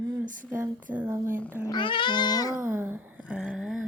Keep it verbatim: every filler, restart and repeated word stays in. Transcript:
음, 쓰담쓰담 해달라고. 아.